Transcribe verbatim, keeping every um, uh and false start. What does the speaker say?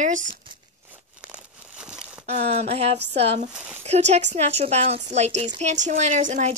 Um, I have some Kotex Natural Balance Light Days Panty Liners, and I